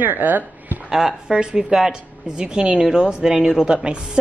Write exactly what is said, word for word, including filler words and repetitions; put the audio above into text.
Dinner up. Uh, first we've got zucchini noodles that I noodled up myself.